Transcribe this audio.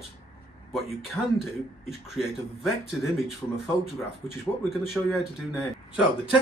What you can do is create a vectored image from a photograph, which is what we're going to show you how to do now. So the